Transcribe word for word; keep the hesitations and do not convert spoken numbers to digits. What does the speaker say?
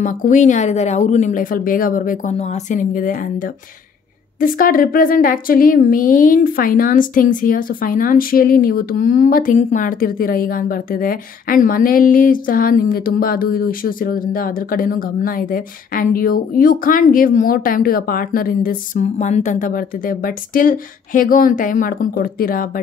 ನಿಮ್ಮ ಕ್ವೀನ್ ಯಾರಿದ್ದಾರೆ ಅವರು ನಿಮ್ಮ ಲೈಫಲ್ಲಿ ಬೇಗ ಬರಬೇಕು ಅನ್ನೋ ಆಸೆ ನಿಮಗಿದೆ. And this card represent actually main finance things here. So financially ನೀವು ತುಂಬ ಥಿಂಕ್ ಮಾಡ್ತಿರ್ತೀರ ಈಗ ಅಂತ ಬರ್ತಿದೆ. ಆ್ಯಂಡ್ ಮನೆಯಲ್ಲಿ ಸಹ ನಿಮಗೆ ತುಂಬ ಅದು ಇದು ಇಶ್ಯೂಸ್ ಇರೋದ್ರಿಂದ ಅದ್ರ ಕಡೆನೂ ಗಮನ ಇದೆ. And you you can't give more time to your partner in this month ಅಂತ ಬರ್ತಿದೆ. ಬಟ್ ಸ್ಟಿಲ್ ಹೇಗೋ ಒಂದು ಟೈಮ್ ಮಾಡ್ಕೊಂಡು ಕೊಡ್ತೀರಾ. ಬಟ್.